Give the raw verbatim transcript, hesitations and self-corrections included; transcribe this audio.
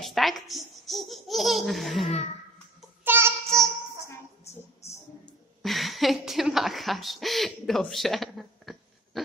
Tak? Ty machasz. Dobrze.